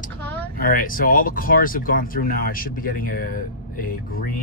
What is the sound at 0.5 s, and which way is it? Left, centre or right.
Speech, left.